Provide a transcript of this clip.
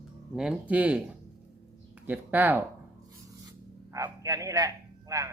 เน้นที่79 ครับแค่นี้แหละข้างล่าง